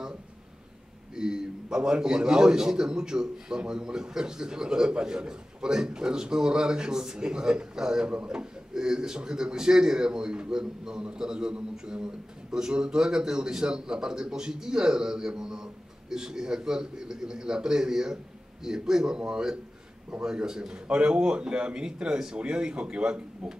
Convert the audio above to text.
Y vamos a ver cómo le va hoy, ¿no? Insisten mucho, vamos a ver cómo le va a los españoles. Por ahí no se puede borrar esto. Sí. Nada, broma. Son gente muy seria, digamos, y bueno, no están ayudando mucho, digamos. Pero sobre todo hay que categorizar la parte positiva, de la, digamos, no, es actuar en la previa y después vamos a ver qué hacemos. Ahora, Hugo, la ministra de Seguridad dijo que va a buscar